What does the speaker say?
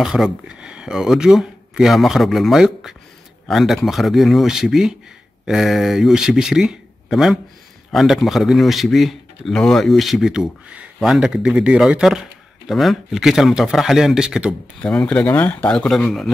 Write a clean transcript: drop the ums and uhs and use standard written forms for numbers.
مخرج audio، فيها مخرج للمايك، عندك مخرجين USB، USB 3، تمام. عندك مخرجين USB اللي هو USB 2، وعندك ال DVD writer، تمام. الكيسة المتوفرة حاليا desktop، تمام كده يا جماعة. تعالوا كده.